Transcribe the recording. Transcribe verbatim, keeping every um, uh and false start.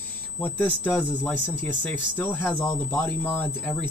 What this does is Licentia Safe still has all the body mods, everything.